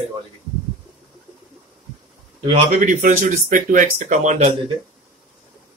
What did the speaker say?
वाले भी। तो यहाँ पे भी differentiate respect to x का कमांड डाल देते।